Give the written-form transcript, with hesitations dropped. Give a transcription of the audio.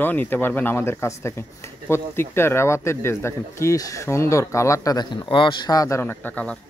নিতে পারবেন আমাদের কাছ থেকে। প্রত্যেকটা রেওয়াতের ড্রেস দেখেন কি সুন্দর কালারটা দেখেন, অসাধারণ একটা কালার।